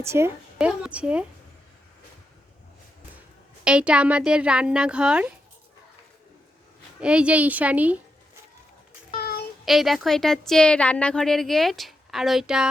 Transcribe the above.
আছে আছে। এইটা আমাদের রান্নাঘর। এই যে ঈশানী, এই দেখো এটা হচ্ছে রান্নাঘরের গেট, আর ওইটা।